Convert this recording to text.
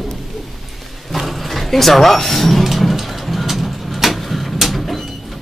Things are rough.